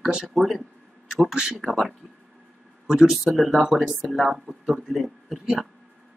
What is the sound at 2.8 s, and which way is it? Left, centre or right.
Speech, centre.